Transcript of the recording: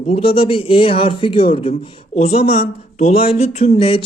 Burada da bir E harfi gördüm. O zaman dolaylı tümleç.